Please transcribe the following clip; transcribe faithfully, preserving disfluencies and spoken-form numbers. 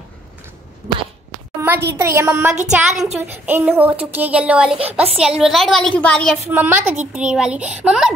Bye. मम्मा जीत रही है, मम्मा की चार इंच इन हो चुकी है येलो वाली, बस येलो रेड वाली की बारी है, फिर मम्मा तो जीत रही वाली। मम्मा।